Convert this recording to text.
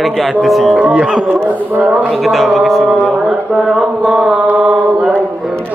Lagi atas sih. Iya. Apa kita pakai semua?